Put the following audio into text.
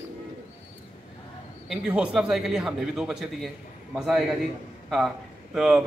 इनकी हौसला अफजाई के लिए हमने भी दो बच्चे दिए, मज़ा आएगा जी। हाँ, तो।